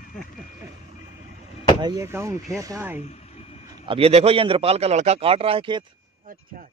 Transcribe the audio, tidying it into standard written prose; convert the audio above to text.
भाई ये कौन खेत आई? अब ये देखो, ये इंद्रपाल का लड़का काट रहा है खेत। अच्छा।